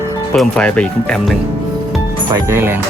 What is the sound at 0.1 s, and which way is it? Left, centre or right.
Speech, centre.